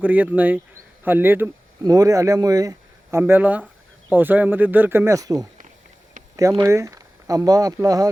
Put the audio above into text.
येत नाही. हा लेट मोहर आल्यामुळे आंब्याला पावसाळ्यामध्ये दर कमी असतो, त्यामुळे आंबा आपला हा.